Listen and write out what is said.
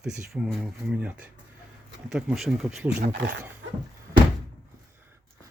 Тисяч, по-моєму, поміняти. А так машинка обслужена просто.